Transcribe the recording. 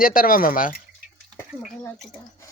చేస్తారువా మామ?